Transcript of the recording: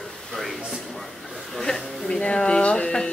Brainstorm. No.